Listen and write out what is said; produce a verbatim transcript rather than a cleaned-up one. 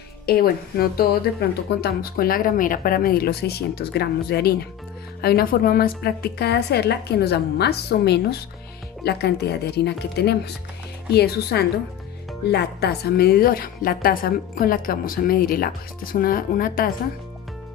Eh, bueno, no todos de pronto contamos con la gramera para medir los seiscientos gramos de harina. Hay una forma más práctica de hacerla que nos da más o menos la cantidad de harina que tenemos, y es usando la taza medidora, la taza con la que vamos a medir el agua. Esta es una, una taza.